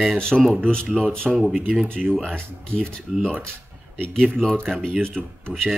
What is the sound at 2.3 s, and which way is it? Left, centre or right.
Speech, centre.